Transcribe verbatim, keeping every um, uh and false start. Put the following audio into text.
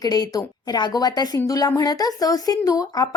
इकडे येतो. राघव आता सिंधूला म्हणत असतो, सिंधू, आपण.